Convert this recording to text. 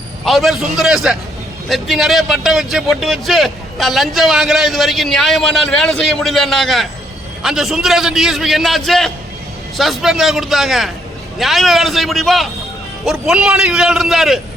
அவர் பேர் சுந்தரேசன். நெத்தி நிறைய பட்டை வச்சு பொட்டு வச்சு நான் லஞ்சம் வாங்குறேன், இது வரைக்கும் நியாயமான வேலை செய்ய முடியலன்னாங்க. அந்த சுந்தரேசன் டிஎஸ்பிக்கு என்னாச்சு? சஸ்பெண்ட் தான் கொடுத்தாங்க. நியாயமா வேலை செய்ய முடியுமா? ஒரு பொன்மாணிக்கவேல் இருந்தார்.